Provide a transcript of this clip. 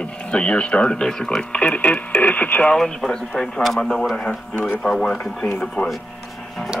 The year started, basically. It's a challenge, but at the same time, I know what I have to do if I want to continue to play.